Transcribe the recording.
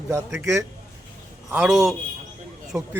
যা থেকে আরও শক্তি।